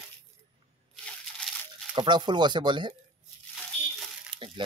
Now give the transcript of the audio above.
कपड़ा full washable है।